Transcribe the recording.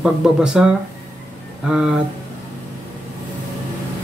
Pagbabasa at.